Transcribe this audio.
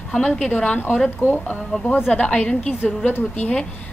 हमल के दौरान औरत को बहुत ज़्यादा आयरन की ज़रूरत होती है।